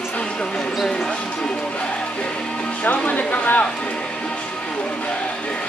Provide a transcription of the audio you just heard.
Tell them when to come out.